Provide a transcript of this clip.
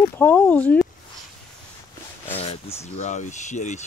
Pause. Alright, this is Robbie Shitty.